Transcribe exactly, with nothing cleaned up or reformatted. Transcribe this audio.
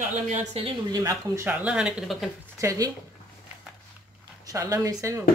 شاء الله ملي غنسالي نولي معكم ان شاء الله. أنا دابا كنفتت هادي ان شاء الله ملي نسالي.